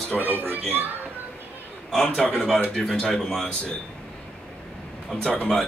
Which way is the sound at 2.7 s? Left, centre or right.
Centre.